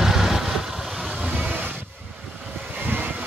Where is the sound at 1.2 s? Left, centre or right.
Right.